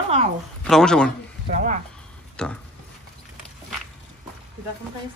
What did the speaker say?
Lá, ó. Pra onde, amor? Pra lá. Tá. Cuidado pra não cair.